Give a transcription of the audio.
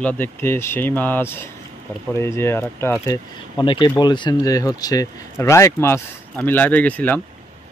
দেখতে সেই মাছ। তারপরে এই যে আর একটা আছে, অনেকে বলেছেন যে হচ্ছে রায়েক মাছ। আমি লাইভে গেছিলাম।